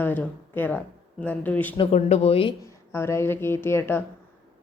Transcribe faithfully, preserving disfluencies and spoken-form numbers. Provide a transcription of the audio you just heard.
വരൂ, കയറാം. എന്നിട്ട് വിഷ്ണു കൊണ്ടുപോയി അവരതിൽ കയറ്റി കേട്ടോ.